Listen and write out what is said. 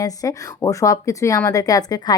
এসছে। ও সব কিছুই আমাদেরকে আজকে খাইয়ে।